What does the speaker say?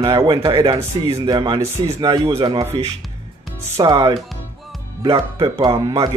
I went ahead and seasoned them, and the seasoning I use on my fish: salt, black pepper, Maggi.